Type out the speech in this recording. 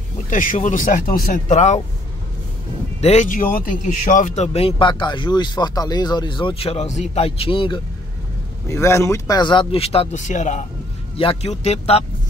Muita chuva no Sertão Central. Desde ontem que chove também em Pacajus, Fortaleza, Horizonte, Chorozinho, Itaitinga. Um inverno muito pesado no estado do Ceará. E aqui o tempo tá